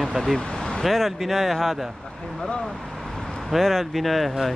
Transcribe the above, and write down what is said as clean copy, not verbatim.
قديم، غير البناية هذا، غير البناية هاي.